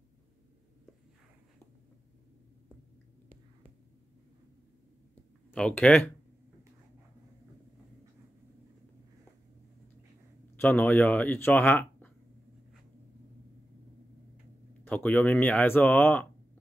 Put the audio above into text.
Ok. Tsob no yog ib tsob hab. Thaum kuv yuav me me aiv xwb os.